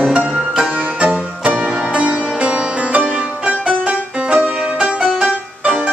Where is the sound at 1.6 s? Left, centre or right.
Centre.